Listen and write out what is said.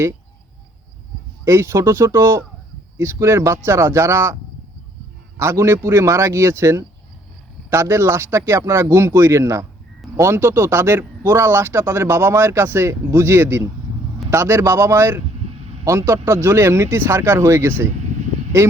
এই ছোট ছোট স্কুলের বাচ্চারা যারা আগুনে পুড়ে মারা গিয়েছেন, তাদের লাশটাকে আপনারা গুম কইরেন না। অন্তত তাদের পোড়া লাশটা তাদের বাবা মায়ের কাছে বুঝিয়ে দিন। তাদের বাবা মায়ের অন্তরটা জ্বলে এমনিতেই ছারখার হয়ে গেছে। এই।